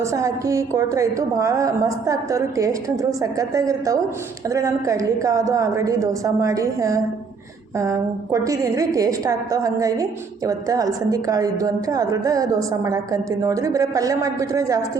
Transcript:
ದೋಸೆ ಹಾಕಿ ಕೊಟ್ರಾಯ್ತು, ಭಾಳ ಮಸ್ತ್ ಆಗ್ತಾವ್ರಿ. ಟೇಸ್ಟ್ ಅಂತೂ ಸಖತ್ತಾಗಿರ್ತಾವೆ. ಅಂದರೆ ನಾನು ಕಡ್ಲಿಕಾಳು ಆಲ್ರೆಡಿ ದೋಸೆ ಮಾಡಿ ಕೊಟ್ಟಿದ್ದೀನಿ ರೀ, ಟೇಸ್ಟ್ ಆಗ್ತಾವೆ. ಹಾಗಾಗಿ ಇವತ್ತು ಅಲಸಂದಿ ಕಾಳು ಇದ್ದು ಅಂತ ಅದ್ರದ್ದು ದೋಸೆ ಮಾಡಾಕಂತೀನಿ ನೋಡ್ರಿ. ಬರೀ ಪಲ್ಯ ಮಾಡಿಬಿಟ್ರೆ ಜಾಸ್ತಿ.